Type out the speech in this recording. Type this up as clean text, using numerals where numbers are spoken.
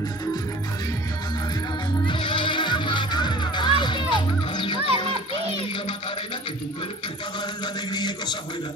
Macarena, que tu cuerpo es para dar la alegría y cosas buenas.